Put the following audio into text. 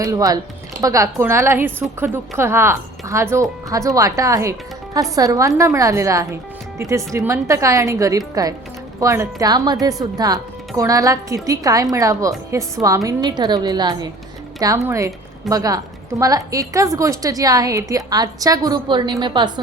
व्हाल. बघा, कोणालाही सुख दुःख हा जो वाटा आहे हा सर्वांना मिळालेला आहे. तिथे श्रीमंत काय आणि गरीब काय, पण त्यामध्ये सुद्धा कोणाला किती काय मिळावं हे स्वामींनी ठरवलेलं आहे. त्यामुळे बघा, तुम्हाला एकच गोष्ट जी आहे ती आजच्या गुरुपौर्णिमेपासून.